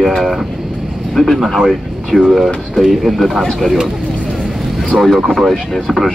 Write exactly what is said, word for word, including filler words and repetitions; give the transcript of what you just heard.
Uh, a little bit in a hurry to uh, stay in the time schedule. So your cooperation is appreciated.